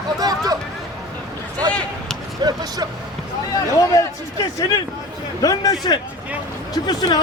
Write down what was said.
Hata yaptı. Sakin. Evet taşı. Devam et. Çizgi senin. Dönmesin. Çık üstüne.